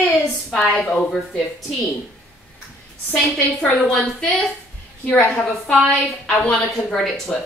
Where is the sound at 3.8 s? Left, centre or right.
Centre.